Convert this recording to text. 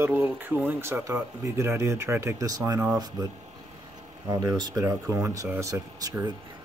A little coolant, so I thought it'd be a good idea to try to take this line off, but all I did was spit out coolant, so I said screw it.